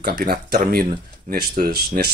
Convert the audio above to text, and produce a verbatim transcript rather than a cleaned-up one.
O campeonato termine nestes, nestes.